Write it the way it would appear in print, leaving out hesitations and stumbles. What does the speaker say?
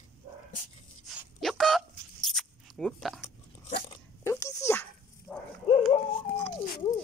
Yoko! Oupa. Qu'est-ce qu'il y a?